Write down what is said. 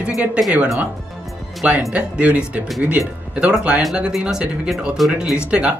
Certificate එක එවනවා client දෙවෙනි step එක විදියට. එතකොට ක්ලයන්ට් ළඟ තියෙනවා certificate authority list එකක්.